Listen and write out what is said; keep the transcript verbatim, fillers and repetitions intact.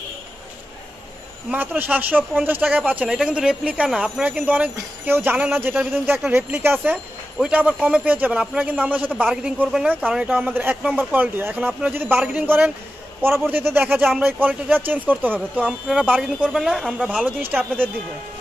মাত্র সাতশো পঞ্চাশ টাকায় পাচ্ছেন। এটা কিন্তু রেপ্লিকা না, আপনারা কিন্তু অনেক কেউ জানে না যেটার ভিতরে কিন্তু একটা রেপ্লিকা আছে, ওইটা আবার কমে পেয়ে যাবেন। আপনারা কিন্তু আমাদের সাথে বার্গেনিং করবেন না, কারণ এটা আমাদের এক নম্বর কোয়ালিটি। এখন আপনারা যদি বার্গেনিং করেন পরবর্তীতে দেখা যায় আমরা এই কোয়ালিটিটা চেঞ্জ করতে হবে, তো আপনারা বার্গেনিং করবেন না, আমরা ভালো জিনিসটা আপনাদের দিব।